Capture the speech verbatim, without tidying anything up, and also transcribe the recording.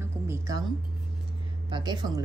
Nó cũng bị cấn. Và cái phần.